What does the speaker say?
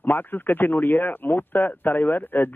Marxist கட்சியினுடைய மூத்த தலைவர்.